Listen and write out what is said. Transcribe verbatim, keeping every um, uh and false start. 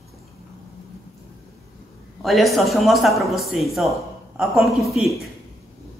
Olha só, deixa eu mostrar pra vocês, ó. Ó como que fica.